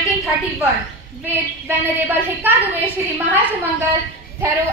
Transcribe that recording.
1931 with Venerable Hikkaduwe Shri Mahasumangal Thero.